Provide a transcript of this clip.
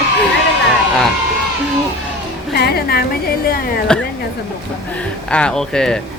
ไม่เป็นไร อ่ะ แพ้ชนะไม่ใช่เรื่องอะเราเล่นกันสนุกสนุก อ่ะโอเค